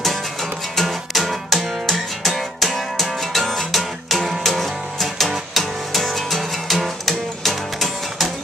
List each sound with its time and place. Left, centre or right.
0.0 s music: centre